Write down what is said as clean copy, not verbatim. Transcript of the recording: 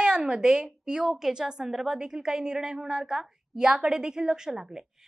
निर्णयांमध्ये पीओकेच्या संदर्भात देखील काही निर्णय होणार का, याकडे देखील लक्ष लागले.